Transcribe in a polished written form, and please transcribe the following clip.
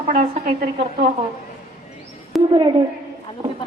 आपण असं काहीतरी करतो आहोत. पराठे. आलू के.